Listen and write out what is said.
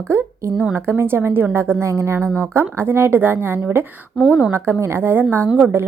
നമുക്ക് ഇന്ന് ഉണക്കമീൻ ചമ്മന്തി ഉണ്ടാക്കുന്നത് എങ്ങനെയാണെന്ന് നോക്കാം. അതിനായിട്ട് ഇതാ ഞാനിവിടെ 3 ഉണക്കമീൻ, അതായത് നങ്കുണ്ടല്ലോ,